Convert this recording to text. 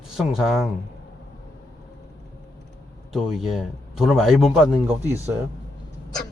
특성상 또 이게 돈을 많이 못 받는 것도 있어요.